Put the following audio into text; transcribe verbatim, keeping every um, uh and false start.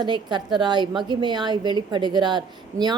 கர்த்தராய் மகிமையாய் வெளிப்படுகிறார்.